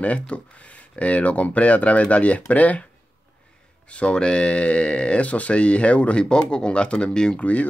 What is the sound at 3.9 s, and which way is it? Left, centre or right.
Speech, left.